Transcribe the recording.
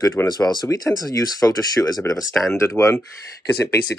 Good one as well. So we tend to use Photoshoot as a bit of a standard one because it basically